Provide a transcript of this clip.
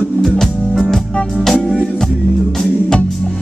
Do you feel me?